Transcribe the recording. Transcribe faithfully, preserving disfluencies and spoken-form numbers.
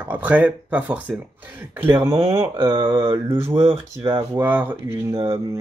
Alors après, pas forcément. Clairement, euh, le joueur qui va avoir une, euh,